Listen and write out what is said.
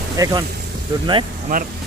এইখন দুধনৈ আমাৰ।